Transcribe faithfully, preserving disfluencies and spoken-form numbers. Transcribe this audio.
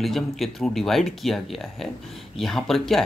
के through divide किया गया है। यहाँ पर क्या है?